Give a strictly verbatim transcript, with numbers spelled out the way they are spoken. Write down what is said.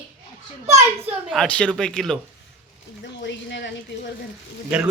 आठशे रुपये किलो. एकदम ओरिजिनल आणि प्युअर. घरगुती.